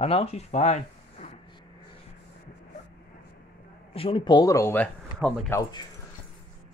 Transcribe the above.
I know, she's fine. She only pulled it over on the couch.